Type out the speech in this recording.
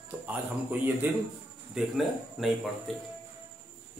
तो आज हमको ये दिन देखने नहीं पड़ते।